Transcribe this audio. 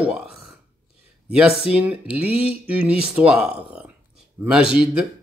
Yassine lit une histoire. Majid.